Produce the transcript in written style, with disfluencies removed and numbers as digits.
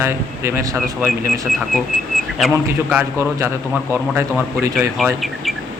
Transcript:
প্রেমের সাথে সবাই মিলেমিশে থাকো। এমন কিছু কাজ করো যাতে তোমার কর্মটাই তোমার পরিচয় হয়।